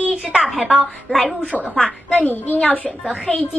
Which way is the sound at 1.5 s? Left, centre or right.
Left.